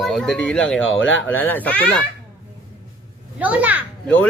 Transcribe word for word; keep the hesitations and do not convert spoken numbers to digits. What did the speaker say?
Oh, ang dali lang eh. Oh, wala, wala na. Stop ko na. Lola. Lola.